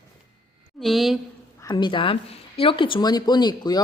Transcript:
합니다. 이렇게 주머니 본이 있고요.